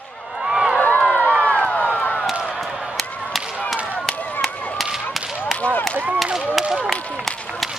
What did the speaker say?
Wow,